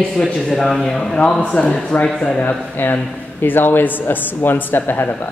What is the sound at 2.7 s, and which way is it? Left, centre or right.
Speech, left.